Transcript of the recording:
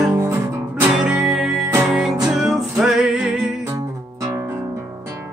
Bleeding to fade.